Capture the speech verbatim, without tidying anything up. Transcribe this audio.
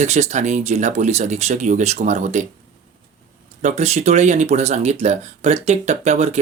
अध्यक्षस्थानी जिल्हा पोलीस अधीक्षक योगेश कुमार होते. डॉक्टर शितोळे यांनी पुढे सांगितलं, प्रत्येक टप्प्यावर.